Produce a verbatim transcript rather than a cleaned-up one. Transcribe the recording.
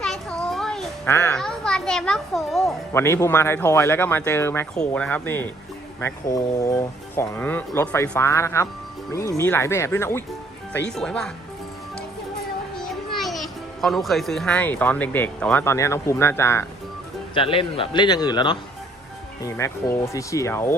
ไทยโทย อ่า แล้ววันเดมาโค วันนี้ภูมิมาไทยทอยแล้วก็มาเจอแมคโครนะครับนี่แมคโครของรถไฟฟ้านะครับ นี่มีหลายแบบด้วยนะ อุ้ยสีสวยว่ะ ที่ไม่รู้ทีมให้ไง พ่อนุเคยซื้อให้ตอนเด็กๆ แต่ว่าตอนนี้น้องภูมิน่าจะจะเล่นแบบเล่นอย่างอื่นแล้วเนาะนี่แมคโครสีเขียว